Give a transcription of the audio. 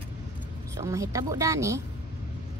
So ang mahitabo dani.